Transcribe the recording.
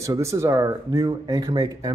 So this is our new AnkerMake